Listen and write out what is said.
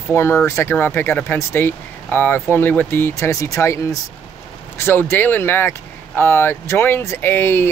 Former second-round pick out of Penn State, formerly with the Tennessee Titans. So Daylon Mack joins a